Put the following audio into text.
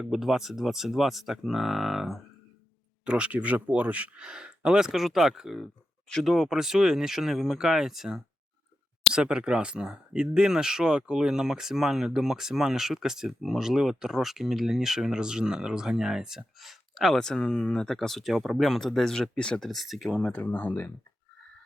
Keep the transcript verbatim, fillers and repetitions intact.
Якби двадцять, двадцять, двадцять, так на трошки вже поруч. Але скажу так, чудово працює, нічого не вимикається. Все прекрасно. Єдине, що коли на максимальне, до максимальної швидкості, можливо, трошки медленніше він розжина- розганяється. Але це не така суттєва проблема, це десь вже після тридцяти кілометрів на годину.